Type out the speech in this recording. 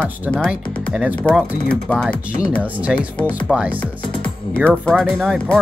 Tonight, and it's brought to you by Gina's Tasteful Spices. Your Friday night party.